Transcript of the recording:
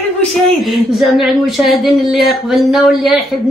المشاهدين، جميع المشاهدين اللي قبلنا واللي يحبنا.